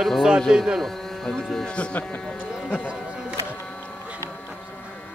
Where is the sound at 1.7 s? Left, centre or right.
Left.